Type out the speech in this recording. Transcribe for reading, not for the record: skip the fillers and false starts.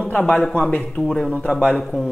Não trabalho com abertura, eu não trabalho com